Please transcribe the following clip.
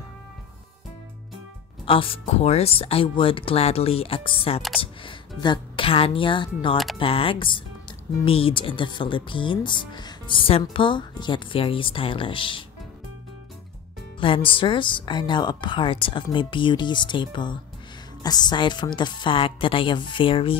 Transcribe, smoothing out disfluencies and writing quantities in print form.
Of course, I would gladly accept the Kanya knot bags made in the Philippines. Simple yet very stylish. Cleansers are now a part of my beauty staple. Aside from the fact that I have very